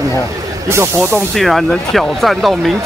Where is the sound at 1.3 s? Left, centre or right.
Centre.